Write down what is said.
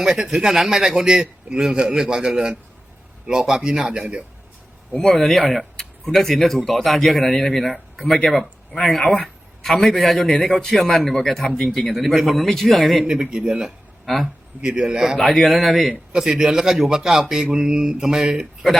ไม่ถึงขนาดนั้นไม่ได้คนดีลืมเถอะเรื่องความเจริญ รอความพินาศอย่างเดียว ผมว่าตอนนี้เอาเนี่ยคุณทักษิณเนี่ยถูกต่อต้านเยอะขนาดนี้นะพี่นะทำไมแกแบบแม่งเอาวะทำให้ประชาชนเห็นให้เขาเชื่อมั่นว่าแกทำจริงๆอ่ะตอนนี้คนมันไม่เชื่อไงพี่ นี่เป็นกี่เดือนแล้ว อะ กี่เดือนแล้ว หลายเดือนแล้วนะพี่ ก็4 เดือนแล้วก็อยู่มา9 ปีคุณทำไม ก็